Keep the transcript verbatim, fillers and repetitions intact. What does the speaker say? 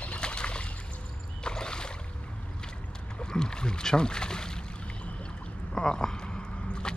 Mm, little chunk. Ah.